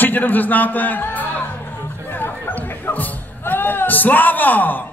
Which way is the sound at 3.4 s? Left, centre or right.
Left.